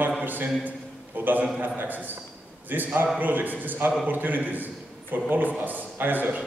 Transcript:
5% who doesn't have access. These are projects, these are opportunities for all of us, either.